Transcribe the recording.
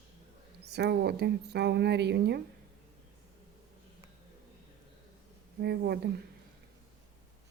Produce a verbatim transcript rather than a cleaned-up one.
Заводимо знову на рівні, виводимо.